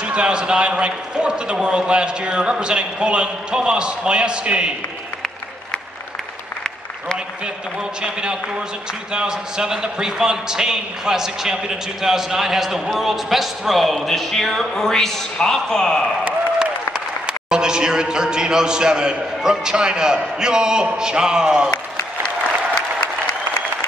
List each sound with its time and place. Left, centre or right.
0.0 s a man's voice: right
8.0 s a man's voice: centre
17.3 s a man's voice: centre